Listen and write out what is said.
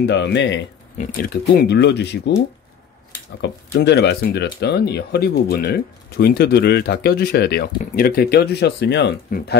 다음에 이렇게 꾹 눌러주시고 아까 좀 전에 말씀드렸던 이 허리 부분을 조인트들을 다 껴주셔야 돼요. 이렇게 껴주셨으면 다.